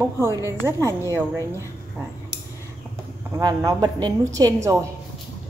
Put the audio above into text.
Bốc hơi lên rất là nhiều đây nhá. Đấy. Và nó bật lên nút trên rồi.